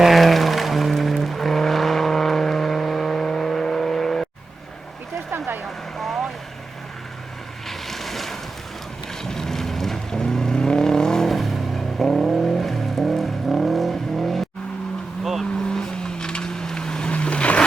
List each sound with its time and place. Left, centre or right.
0.0 s vehicle: centre
5.6 s vehicle: centre
7.7 s boat: centre
9.2 s vehicle: centre
15.7 s vehicle: centre